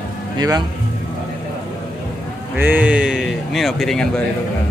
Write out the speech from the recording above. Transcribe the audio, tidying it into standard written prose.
Ini Bang. Ini loh piringan baru itu.